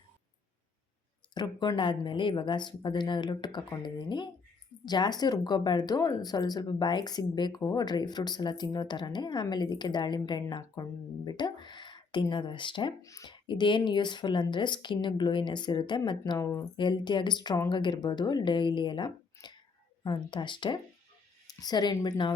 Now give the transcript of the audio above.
ರುಬ್ಕೊಂಡಾದಮೇಲೆ ಇವಾಗ ಅದನ್ನು ಲೊಟ್ಟಕ್ಕೆ ಹಾಕ್ಕೊಂಡಿದ್ದೀನಿ. ಜಾಸ್ತಿ ರುಬ್ಕೋಬಾರ್ದು, ಸ್ವಲ್ಪ ಸ್ವಲ್ಪ ಬಾಯಿಗೆ ಸಿಗಬೇಕು ಡ್ರೈ ಫ್ರೂಟ್ಸ್ ಎಲ್ಲ ತಿನ್ನೋ ಥರನೇ. ಆಮೇಲೆ ಇದಕ್ಕೆ ದಾಳಿಂಬೆ ಹಣ್ಣು ಹಾಕ್ಕೊಂಡ್ಬಿಟ್ಟು ತಿನ್ನೋದು ಅಷ್ಟೇ. ಇದೇನು ಯೂಸ್ಫುಲ್ ಅಂದರೆ ಸ್ಕಿನ್ ಗ್ಲೋಯಿನೆಸ್ ಇರುತ್ತೆ ಮತ್ತು ನಾವು ಹೆಲ್ತಿಯಾಗಿ ಸ್ಟ್ರಾಂಗಾಗಿರ್ಬೋದು ಡೈಲಿ ಎಲ್ಲ ಅಂತ ಅಷ್ಟೇ. ಸರಿ ಅಂದ್ಬಿಟ್ಟು ನಾವು.